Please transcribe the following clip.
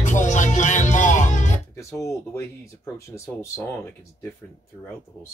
Clone like Landmark. Like the way he's approaching this whole song, like it's different throughout the whole